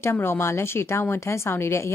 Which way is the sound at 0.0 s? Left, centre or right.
Left.